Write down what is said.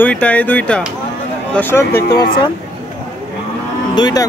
দুইটা, এই দুইটা দর্শক দেখতে পাচ্ছেন, দুইটা।